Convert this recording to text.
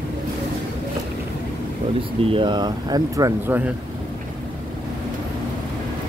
So this is the entrance right here.